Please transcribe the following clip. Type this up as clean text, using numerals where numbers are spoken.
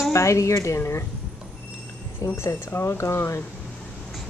Bite of your dinner. Thinks it's all gone.